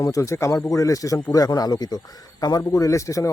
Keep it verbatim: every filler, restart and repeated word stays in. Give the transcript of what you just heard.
চলছে। Kamarpukur rail station পুরো এখন আলোকিত। কামারপুকুর রেল স্টেশনে।